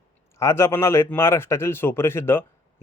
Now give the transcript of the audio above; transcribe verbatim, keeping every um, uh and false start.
आज आपण आलो आहेत महाराष्ट्रातील सुप्रसिद्ध.